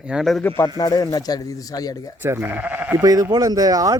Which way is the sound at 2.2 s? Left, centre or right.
Right.